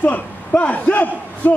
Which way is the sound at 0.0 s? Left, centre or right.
Left.